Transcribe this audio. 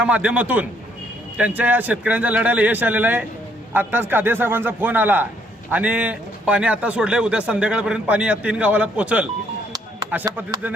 माध्यमातून त्यांच्या या शेतकऱ्यांच्या लढ्याला यश आलेलं आहे. आत्ताच कादे साहेबांचा फोन आला आणि पाणी आता सोडले, उद्या संध्याकाळपर्यंत पाणी या तीन गावाला पोचल अशा पद्धतीने.